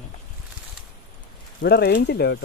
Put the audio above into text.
ഇവിടെ റേഞ്ച് ഇല്ല കേട്ടോ.